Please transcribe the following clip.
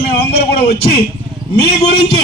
మేమందరూ కూడా వచ్చి మీ గురించి.